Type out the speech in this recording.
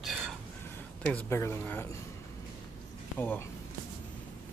I think it's bigger than that. Oh well.